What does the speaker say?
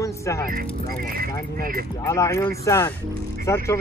Sehen. Yallah, Sehen dî negirtî. على عيون Sehen. Ser çavê.